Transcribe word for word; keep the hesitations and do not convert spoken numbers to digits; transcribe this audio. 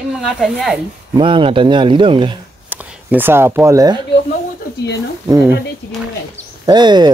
Ng'ata nyali. Ma ng'ata nyali donge? Ni sawa, pole. Jajuok mawuotho otieno, Mm. odich gi ng'wech. Eh.